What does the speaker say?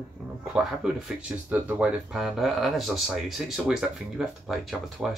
I'm quite happy with the fixtures, the way they've panned out. And as I say, it's always that thing, you have to play each other twice.